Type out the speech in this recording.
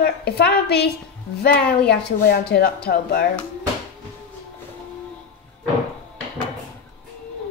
If I'm a beast, then we have to wait until October.